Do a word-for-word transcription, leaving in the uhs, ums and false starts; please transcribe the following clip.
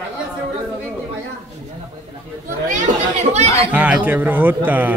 Ay, qué bruta.